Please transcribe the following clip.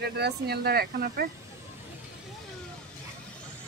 ᱰᱨᱮᱥ ᱧᱮᱞ ᱫᱟᱲᱮᱭᱟᱜ ᱠᱟᱱᱟ ᱯᱮ᱾